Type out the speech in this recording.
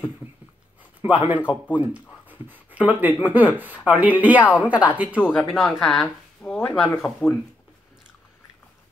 ว่าแม่นข้าวปุ้น มันติดมือ เอาลิ้นเลียเอา มันกระดาษทิชชู่ค่ะพี่น้องค่ะ โอ้ย ว่าแม่นข้าวปุ้น